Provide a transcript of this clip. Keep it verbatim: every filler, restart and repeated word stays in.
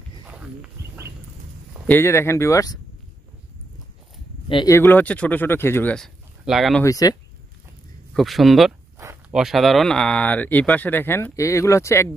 এই যে দেখেন ভিউয়ার্স, এগুলো হচ্ছে ছোট ছোট খেজুর গাছ লাগানো হয়েছে, খুব সুন্দর অসাধারণ। আর এই পাশে দেখেন এগুলো হচ্ছে এক।